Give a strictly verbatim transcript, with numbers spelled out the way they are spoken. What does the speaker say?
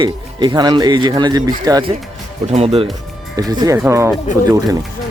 এখানে এই যেখানে যে বিচটা আছে ওটার মধ্যে এসেছি, এখনও সূর্য ওঠেনি।